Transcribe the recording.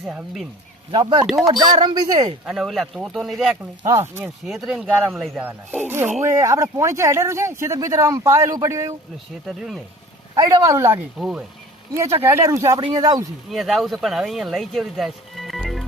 છે હબ્બીન. જબર જોરદાર રમવી છે. અને ઓલા તો ની રેક ની. હા. અહીંયા છેતરીને ગારામ લઈ જવાના. એ હું આપણે પોણી છે હેડેરું છે, છેતર બેતર આમ પાયેલું પડ્યું એવું. એટલે છેતર રહ્યું ને. આઈડા વાળું લાગે. હોવે. અહીંયા ચક હેડેરું છે, આપણે અહીંયા જવું છે. અહીંયા જાવું છે, પણ હવે અહીંયા લઈ કેવી રીતે જાય છે?